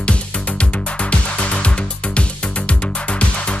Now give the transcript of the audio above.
(no speech)